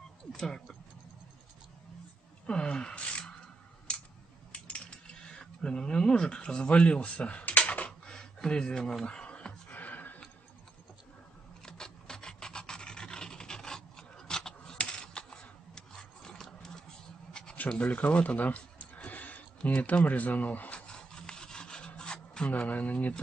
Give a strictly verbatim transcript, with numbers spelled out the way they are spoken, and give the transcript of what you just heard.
Так. Блин, у меня ножик развалился. Лезвие надо. Что, далековато, да? Не там резанул. Да, наверное, не там.